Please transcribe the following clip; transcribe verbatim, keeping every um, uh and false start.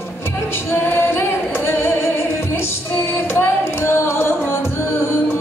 Göklere erişti feryadım.